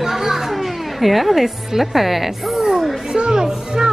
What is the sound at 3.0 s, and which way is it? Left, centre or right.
Music, centre.